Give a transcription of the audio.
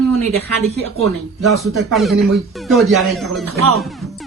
নাই, দেখা দেখি একো নাই। যাওঁচোন, তাইক পানীখিনি মই কিয় দিয়া নাই তাক। অ।